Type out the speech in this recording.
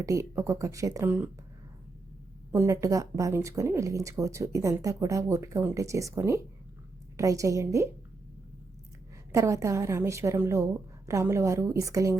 ఒక్కొక్క క్షేత్రం ఉన్నట్టుగా భావించుకొని వెలిగించుకోవచ్చు. ఇదంతా కూడా ఓపిక ఉంటే చేసుకొని ట్రై చేయండి. తర్వాత రామేశ్వరంలో రాముల వారు ఇసుకలింగం.